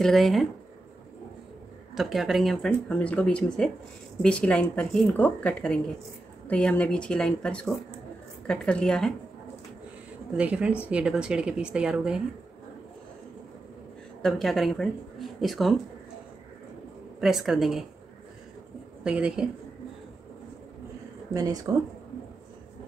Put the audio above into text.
सिल गए हैं। तो अब क्या करेंगे हम फ्रेंड, हम इसको बीच में से बीच की लाइन पर ही इनको कट करेंगे। तो ये हमने बीच की लाइन पर इसको कट कर लिया है। तो देखिए फ्रेंड्स, ये डबल शेड के पीस तैयार हो गए हैं। तब क्या करेंगे फ्रेंड, इसको हम प्रेस कर देंगे। तो ये देखिए, मैंने इसको